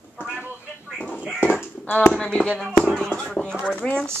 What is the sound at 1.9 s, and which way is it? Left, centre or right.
Speech, left.